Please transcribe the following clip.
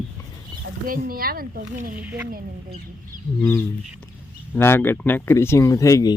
બેન ની આવે ને તો વીણીની બેન ને દઈ દે. લાગત નકરી સિંગ થઈ ગઈ.